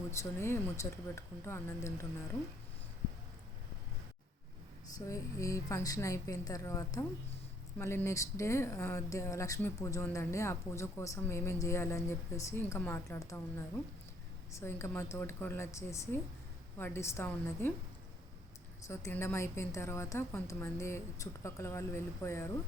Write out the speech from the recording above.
కూర్చొని ముచ్చట్లు పెట్టుకుంటూ అన్నం తింటున్నారు. సో ఈ ఫంక్షన్ అయిపోయిన తర్వాత మళ్ళీ నెక్స్ట్ డే లక్ష్మీ పూజ ఉందండి. ఆ పూజ కోసం ఏమేం చేయాలని చెప్పేసి ఇంకా మాట్లాడుతూ ఉన్నారు. సో ఇంకా మా తోటికోడలు వచ్చేసి వడ్డిస్తూ ఉన్నది. సో తినడం అయిపోయిన తర్వాత కొంతమంది చుట్టుపక్కల వాళ్ళు వెళ్ళిపోయారు.